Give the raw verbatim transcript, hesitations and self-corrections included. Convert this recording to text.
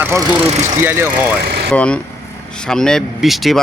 তারপর জোর বৃষ্টি আইলে হয়। এখন সামনে বৃষ্টি।